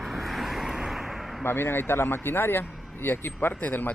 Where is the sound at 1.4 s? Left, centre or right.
Left.